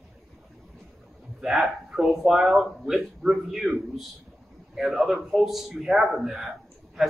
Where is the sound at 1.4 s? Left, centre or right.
Centre.